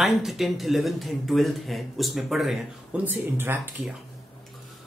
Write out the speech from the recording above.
9th, 10th, 11th and 12th हैं, उसमें पढ़ रहे हैं, उनसे इंटरेक्ट किया।